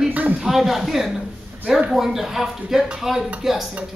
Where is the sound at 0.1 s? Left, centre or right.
Right.